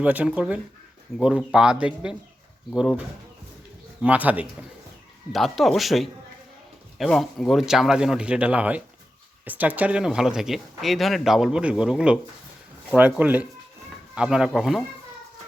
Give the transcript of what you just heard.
নির্বাচন করবেন, গরুর পা দেখবেন, গরুর মাথা দেখবেন, দাঁত তো অবশ্যই, এবং গরুর চামড়া যেন ঢিলে ঢালা হয়, স্ট্রাকচার যেন ভালো থাকে। এই ধরনের ডাবল বডির গরুগুলো ক্রয় করলে আপনারা কখনো।